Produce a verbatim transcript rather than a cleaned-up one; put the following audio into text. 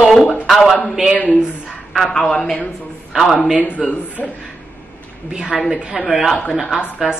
So our men's, our men's, our men's behind the camera are gonna ask us.